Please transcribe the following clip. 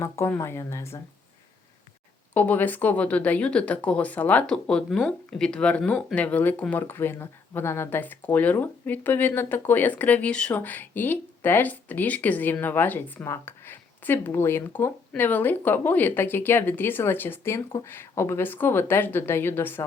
Смаком майонезу. Обов'язково додаю до такого салату одну відварну невелику морквину. Вона надасть кольору, відповідно, такого яскравішого, і теж трішки зрівноважить смак. Цибулинку невелику, або, так як я відрізала частинку, обов'язково теж додаю до салату.